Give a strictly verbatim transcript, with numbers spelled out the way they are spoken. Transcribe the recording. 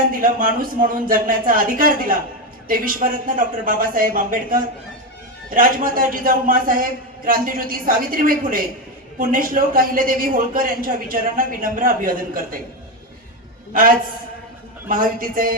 दिलं, माणूस म्हणून जगण्याचा अधिकार दिला, ते विश्वरत्न डॉक्टर बाबासाहेब आंबेडकर, राजमाता जिजाऊ मासाहेब, क्रांतीज्योती सावित्रीबाई फुले, पुण्यश्लोक अहिल्यादेवी होळकर यांच्या विचारांना विनम्र अभिवादन करते. आज महायुतीचे.